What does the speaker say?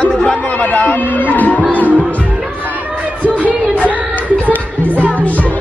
Videohan mo nga, madam.